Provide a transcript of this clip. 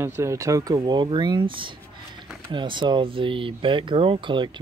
At the Atoka Walgreens, and I saw the Batgirl.